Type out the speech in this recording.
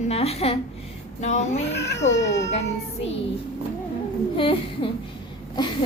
นะ น้องไม่ขู่กันสิ